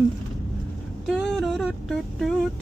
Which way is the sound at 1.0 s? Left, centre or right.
Centre.